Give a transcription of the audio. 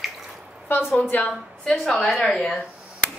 放葱姜，先少来点盐。